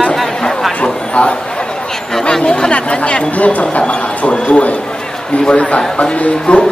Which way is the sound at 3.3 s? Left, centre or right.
Left.